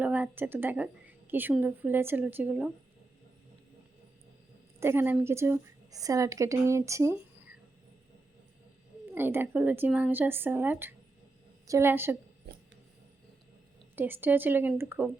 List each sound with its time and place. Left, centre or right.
0.0 s a woman's voice: centre
4.8 s a woman's voice: centre
9.1 s a woman's voice: centre
12.4 s a sound: right
13.9 s a woman's voice: centre